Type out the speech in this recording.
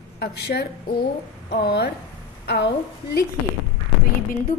अक्षर ओ और औ लिखिए। तो ये बिंदु।